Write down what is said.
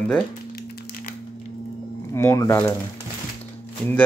வந்து $3. இந்த.